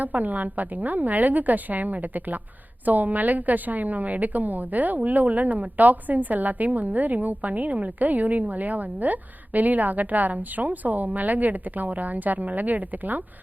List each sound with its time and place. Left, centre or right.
0.0 s a woman's voice: right